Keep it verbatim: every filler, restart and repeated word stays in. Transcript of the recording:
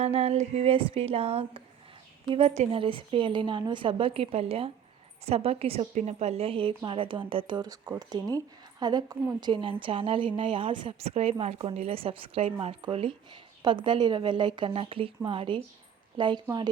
Channel U S vlog. ಇವತ್ತಿನ ರೆಸಿಪಿಯಲ್ಲಿ ನಾನು ಸಬ್ಬಕ್ಕಿ ಪಲ್ಯ, ಸಬ್ಬಕ್ಕಿ ಸೊಪ್ಪಿನ ಪಲ್ಯ ಹೇಗೆ ಮಾಡೋದು ಅಂತ ತೋರಿಸ್ಕೊಡ್ತೀನಿ. ಅದಕ್ಕೂ ಮುಂಚೆ ನನ್ನ ಚಾನಲ್ ಇನ್ನೂ ಯಾರು ಸಬ್ಸ್ಕ್ರೈಬ್ ಮಾಡ್ಕೊಂಡಿಲ್ಲ, ಸಬ್ಸ್ಕ್ರೈಬ್ ಮಾಡ್ಕೊಳ್ಳಿ. ಪಕ್ಕದಲ್ಲಿರೋ ಬೆಲ್ಲೈಕನ್ನ ಕ್ಲಿಕ್ ಮಾಡಿ, ಲೈಕ್ ಮಾಡಿ.